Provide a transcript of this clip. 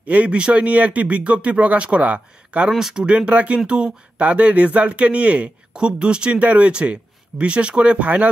এই বিষয় নিয়ে একটি বিজ্ঞপ্তি প্রকাশ করা, কারণ স্টুডেন্টরা কিন্তু তাদের রেজাল্টকে নিয়ে খুব দুশ্চিন্তায় রয়েছে। বিশেষ করে ফাইনাল।